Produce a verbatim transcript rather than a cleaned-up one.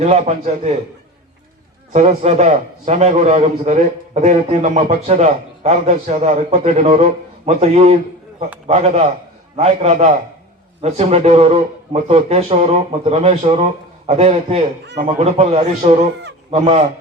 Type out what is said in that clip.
ಜಿಲ್ಲಾ ಪಂಚಾಯತಿ ಸದಸ್ಯರಾದ ಶ್ಯಾಮೇಗೌಡ ಆಗಮಿಸಿದ್ದಾರೆ. ಅದೇ ರೀತಿ ನಮ್ಮ ಪಕ್ಷದ ಕಾರ್ಯದರ್ಶಿಯಾದ ರಘುಪತಿ ರೆಡ್ಡಿನವರು ಮತ್ತು ಈ ಭಾಗದ ನಾಯಕರಾದ ನರಸಿಂಹರೆಡ್ಡಿ ಅವರು ಮತ್ತು ಕೇಶವ್ ಅವರು ಮತ್ತು ರಮೇಶ್ ಅವರು, ಅದೇ ರೀತಿ ನಮ್ಮ ಗುಡಪಲ್ ಹರೀಶ್ ಅವರು, ನಮ್ಮ.